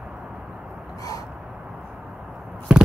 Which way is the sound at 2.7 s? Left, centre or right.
Centre.